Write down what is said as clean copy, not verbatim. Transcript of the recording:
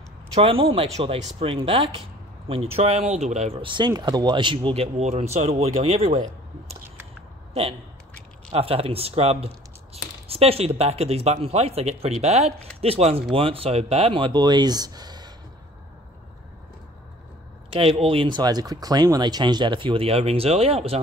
Try them all, make sure they spring back. When you try them all, do it over a sink, otherwise you will get water and soda water going everywhere. Then, after having scrubbed, especially the back of these button plates, they get pretty bad. This ones weren't so bad. My boys gave all the insides a quick clean when they changed out a few of the O-rings earlier. It was